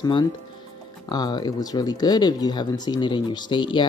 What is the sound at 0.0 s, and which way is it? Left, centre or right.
Speech, centre.